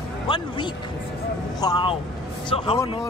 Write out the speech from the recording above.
1 week. Wow. So how No.